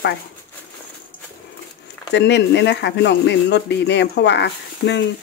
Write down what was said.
ไป จะเน้นเนี่ยนะคะพี่น้อง เน้นรสดีแน่ เพราะว่าหนึ่ง